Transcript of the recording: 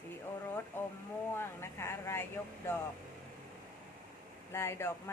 สีโอรสอมม่วงนะคะ ลายยกดอก ลายดอกไม้